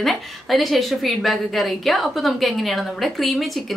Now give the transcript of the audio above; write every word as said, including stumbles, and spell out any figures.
അതിനുശേഷം ഫീഡ്ബാക്ക് ഒക്കെ അറിയിക്കുക. അപ്പോൾ നമുക്ക് എങ്ങനെയാണ് നമ്മുടെ ക്രീമി ചിക്കൻ